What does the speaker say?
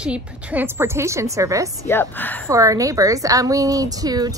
Cheap transportation service. Yep. For our neighbors. We need to